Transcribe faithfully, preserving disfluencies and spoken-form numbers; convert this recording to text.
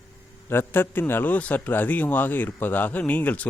இரத்தத்தின் அளவு சற்று அதிகமாக இருப்பதாக நீங்கள்.